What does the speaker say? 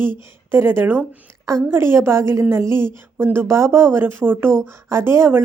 ತೆರೆದಳು. ಅಂಗಡಿಯ ಬಾಗಿಲಿನಲ್ಲಿ ಒಂದು ಬಾಬಾ ಅವರ ಫೋಟೋ, ಅದೇ ಅವಳ.